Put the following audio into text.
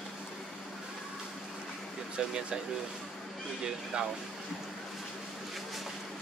វាមិនសូវមានសាច់រឿងគឺយើងដោន។